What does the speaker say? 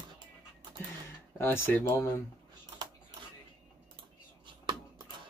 Ah, c'est bon, man.